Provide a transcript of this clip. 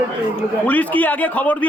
Police কি আগে খবর দিয়ে?